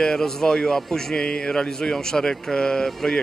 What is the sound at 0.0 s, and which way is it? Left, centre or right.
A man's voice, centre.